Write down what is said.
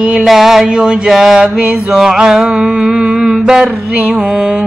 لا يجاوز عن بر.